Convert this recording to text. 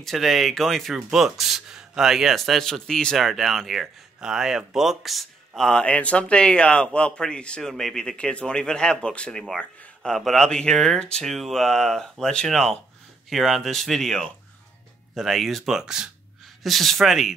Today, going through books. Yes, that's what these are down here. I have books, and someday, well, pretty soon maybe the kids won't even have books anymore. But I'll be here to let you know here on this video that I use books. This is Freddy.